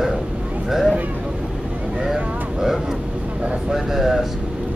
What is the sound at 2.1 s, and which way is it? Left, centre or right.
Speech, centre.